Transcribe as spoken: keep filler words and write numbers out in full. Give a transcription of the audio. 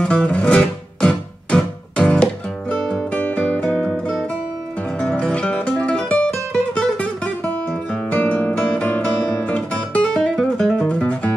(no speech)